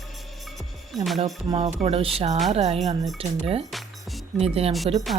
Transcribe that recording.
നമ്മുടെ ഉപ്പുമാവൊക്കെ ഇവിടെ ഉഷാറായി വന്നിട്ടുണ്ട്. ഇനി ഇത് നമുക്കൊരു